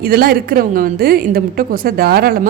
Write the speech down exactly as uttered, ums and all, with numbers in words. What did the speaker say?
இதெல்லாம் இருக்கிறவங்க வந்து இந்த முட்டைக்கோஸை தாராளமாக.